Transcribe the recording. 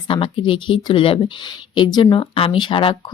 আমাকে রেখেই চলে যাবে। এর জন্য আমি সারাক্ষণ।